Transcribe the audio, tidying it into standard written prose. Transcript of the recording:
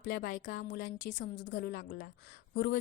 आपल्या बायका मुलांची समजूत घालू लागला. पूर्व.